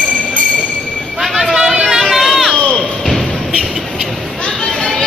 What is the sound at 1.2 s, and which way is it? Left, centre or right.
Vehicle, centre.